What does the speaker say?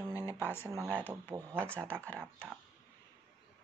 मैंने पार्सल मंगाया तो बहुत ज़्यादा ख़राब था।